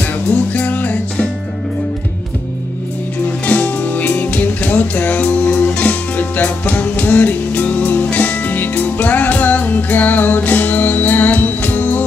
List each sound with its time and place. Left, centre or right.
0.3 s music: left
3.4 s music: left